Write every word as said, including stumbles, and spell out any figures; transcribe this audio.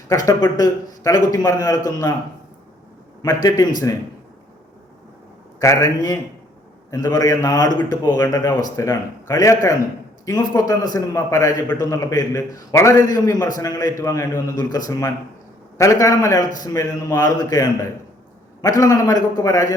കഷ്ടപ്പെട്ട് തലകുത്തി മറിഞ്ഞ് നടക്കുന്ന മറ്റേ ടീംസിനെ കരഞ്ഞ്, എന്താ പറയുക, നാട് വിട്ടു പോകേണ്ട ഒരു അവസ്ഥയിലാണ്. കളിയാക്കാന്ന് കിങ് ഓഫ് കൊത്ത എന്ന സിനിമ പരാജയപ്പെട്ടു എന്നുള്ള പേരിൽ വളരെയധികം വിമർശനങ്ങൾ ഏറ്റുവാങ്ങേണ്ടി വന്ന ദുൽഖർ സൽമാൻ തൽക്കാലം മലയാള സിനിമയിൽ നിന്ന് മാറി നിൽക്കുകയുണ്ടായി. മറ്റുള്ള നടന്മാർക്കൊക്കെ പരാജയം.